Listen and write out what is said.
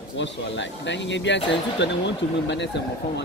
Wɔsɔ light. Na nyɛ bia sɛ nsu tɔ na wɔntum mma na sɛ mmɔfra wɔn.